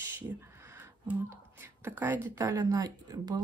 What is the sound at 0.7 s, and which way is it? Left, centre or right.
A woman's voice, centre.